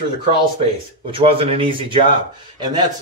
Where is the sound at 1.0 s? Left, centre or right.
Centre.